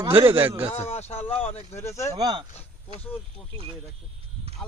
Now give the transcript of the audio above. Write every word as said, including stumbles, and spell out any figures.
ধরে দেখ গাছে। মাশাআল্লাহ অনেক ধরেছে, প্রচুর প্রচুর। এই দেখো।